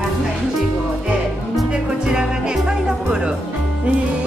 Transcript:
いちごで、こちらがね、パイナップル。